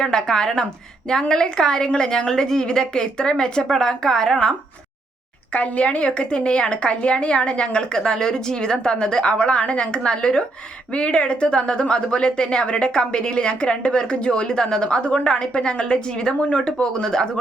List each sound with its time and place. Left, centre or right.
0.0 s a woman's voice: centre
5.5 s a woman's voice: left; by 17.2 s centre